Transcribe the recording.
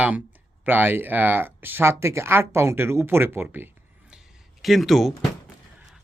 দাম প্রায় 7 থেকে 8 পাউন্ডের উপরে পড়বে। কিন্তু